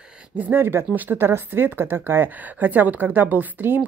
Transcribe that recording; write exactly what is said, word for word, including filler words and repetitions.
Не знаю, ребят, может, это расцветка такая. Хотя вот когда был стрим,